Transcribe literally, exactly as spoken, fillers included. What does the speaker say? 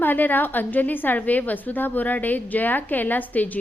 Bhalerao, Anjali Salve, Vasudha Borade, Jaya Kailas Teji.